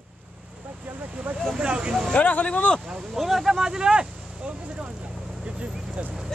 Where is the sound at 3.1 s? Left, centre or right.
Centre.